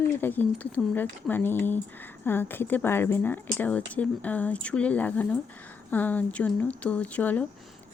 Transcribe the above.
এটা কিন্তু তোমরা মানে খেতে পারবে না, এটা হচ্ছে চুলে লাগানোর জন্য। তো চলো।